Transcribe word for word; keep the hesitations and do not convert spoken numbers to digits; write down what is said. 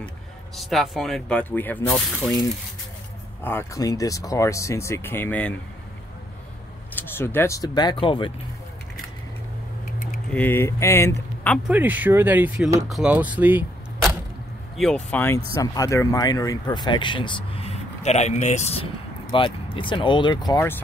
Stuff on it, but we have not cleaned, uh, cleaned this car since it came in. So that's the back of it. Uh, and I'm pretty sure that if you look closely, you'll find some other minor imperfections that I missed. But it's an older car, so